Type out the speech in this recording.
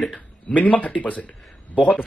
Minimum 30%। बहुत।